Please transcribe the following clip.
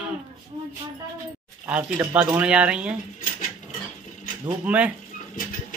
आरती डब्बा धोने जा रही हैं धूप में।